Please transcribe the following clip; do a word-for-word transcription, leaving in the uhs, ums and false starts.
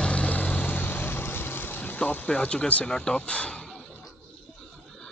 Top पे आ चुके हैं, सेला टॉप।